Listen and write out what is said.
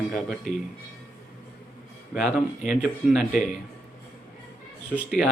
కాబట్టి వేదం ఏం చెప్తుందంటే సృష్టి.